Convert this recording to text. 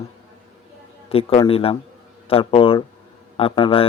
ঠিক করে নিলাম। তারপর আপনারা